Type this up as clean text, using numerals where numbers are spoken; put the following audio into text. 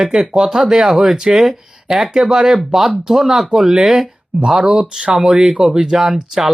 কথা দেয়া হয়েছে, একেবারে বাধ্য না করলে ভারত সামরিক অভিযান।